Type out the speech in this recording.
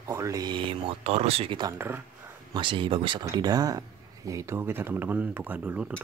Oli motor Suzuki Thunder masih bagus atau tidak, yaitu kita teman-teman buka dulu tutup.